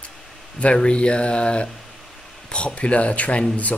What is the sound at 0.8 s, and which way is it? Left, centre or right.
Speech, left.